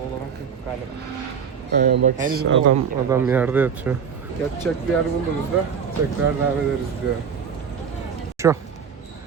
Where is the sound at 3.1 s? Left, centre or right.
Centre.